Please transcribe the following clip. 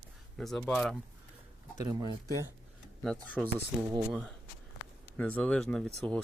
Незабаром отримає те, на що заслуговує, незалежно від свого.